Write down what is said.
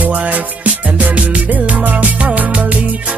Wife and then build my family.